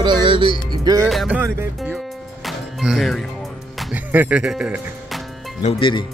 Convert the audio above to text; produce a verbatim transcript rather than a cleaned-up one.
What up, baby? You good? Get that money, baby. Very hard. No Diddy.